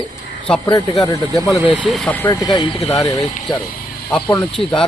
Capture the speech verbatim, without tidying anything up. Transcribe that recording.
సపరేట్గా రెండు దిమ్మలు వేసి సపరేట్గా ఇంటికి దారి వేయించారు. అప్పటి నుంచి దారి.